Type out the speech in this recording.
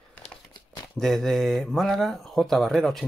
Desde Málaga, J Barrera.